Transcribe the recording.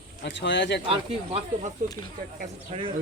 আর 6 আছে। আর কি বাস্ক ফাস্ক কি?